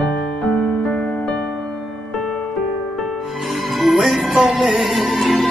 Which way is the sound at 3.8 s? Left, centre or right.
Centre.